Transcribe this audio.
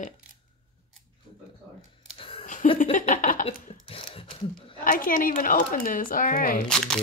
I can't even open this. All right.